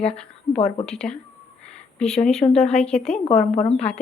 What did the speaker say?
রাখা বরবটিটা ভীষণই সুন্দর হয় খেতে, গরম গরম ভাতে।